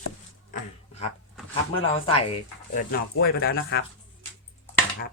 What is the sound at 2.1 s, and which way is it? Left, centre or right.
Speech, centre.